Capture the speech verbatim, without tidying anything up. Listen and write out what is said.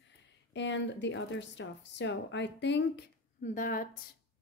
and the other stuff. So I think that.